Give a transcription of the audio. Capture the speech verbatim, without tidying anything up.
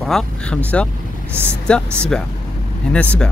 أربعة خمسة ستة سبعة، هنا سبعة.